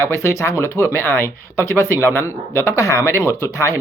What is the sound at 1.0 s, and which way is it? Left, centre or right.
Speech, left.